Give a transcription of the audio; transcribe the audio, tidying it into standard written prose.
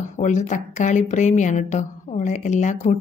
ഓളൊരു തക്കാളി പ്രേമിയാണ് കേട്ടോ. ഓളെ എല്ലാ